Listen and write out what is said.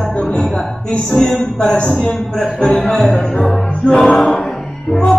Te obliga y siempre, siempre primero yo. Yo.